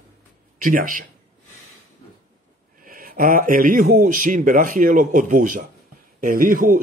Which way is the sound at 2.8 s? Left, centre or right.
Right.